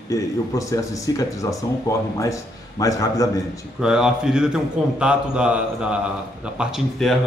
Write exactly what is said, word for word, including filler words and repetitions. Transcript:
E, e o processo de cicatrização ocorre mais, mais rapidamente. A ferida tem um contato da, da, da parte interna.